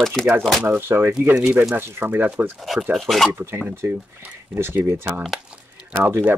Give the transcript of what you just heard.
Let you guys all know. So if you get an eBay message from me, that's what it'll be pertaining to, and just give you a time. And I'll do that.